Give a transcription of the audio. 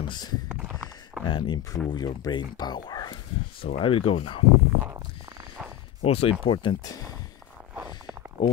And improve your brain power. So I will go now. Also important.